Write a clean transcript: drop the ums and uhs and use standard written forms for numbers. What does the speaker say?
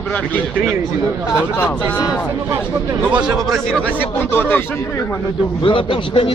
Прикинь, три резиновых. Ну вас же попросили на секунду отойти. Было потому что не.